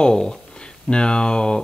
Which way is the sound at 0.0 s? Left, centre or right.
Centre.